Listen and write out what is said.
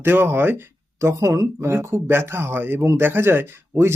দেওয়া হয় তখন খুব ব্যথা হয় এবং দেখা যায় ওই।